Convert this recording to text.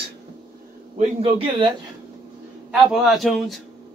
We can go get it at Apple iTunes.